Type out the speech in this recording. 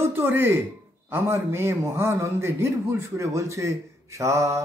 তো রে। আমার মেয়ে মহানন্দে নির্ভুল সুরে বলছে, সা।